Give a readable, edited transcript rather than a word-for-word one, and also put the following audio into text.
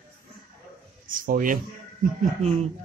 Swoje.